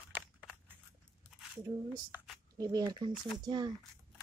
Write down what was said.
Terus dibiarkan saja.